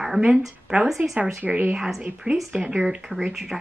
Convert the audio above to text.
Environment, but I would say cybersecurity has a pretty standard career trajectory.